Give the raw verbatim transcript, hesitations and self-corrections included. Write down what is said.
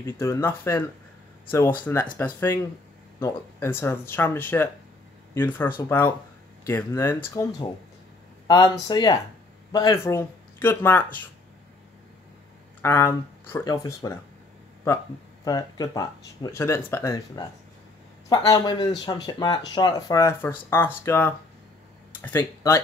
Be doing nothing. So what's the next best thing? Not instead of the championship, Universal belt, give them the Intercontinental. Um, so yeah, but overall, good match and pretty obvious winner. But, but good match, which I didn't expect anything less. SmackDown Women's Championship match, Charlotte Flair versus Asuka. I think, like